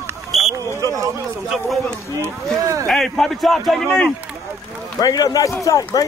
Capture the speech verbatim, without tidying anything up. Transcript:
Hey, pop it top, take a knee. Bring it up nice and tight. Bring